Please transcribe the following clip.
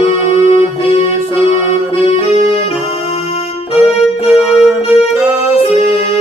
हे शारदे माँ, अज्ञानता से।